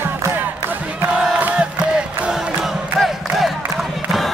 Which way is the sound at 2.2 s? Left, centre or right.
Centre.